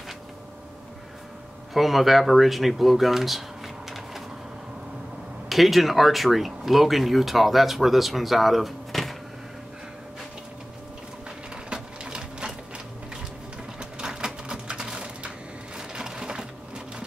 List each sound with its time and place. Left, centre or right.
1.7 s speech: centre
5.5 s speech: centre
11.7 s sewing machine: centre
13.7 s typewriter: centre
15.9 s sewing machine: centre